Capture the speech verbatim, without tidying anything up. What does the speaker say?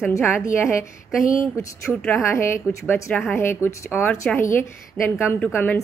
समझा दिया है। कहीं कुछ छूट रहा है, कुछ बच रहा है, कुछ और चाहिए, then come to comment.